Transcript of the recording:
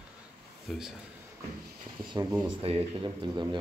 То есть он был настоятелем, тогда у меня.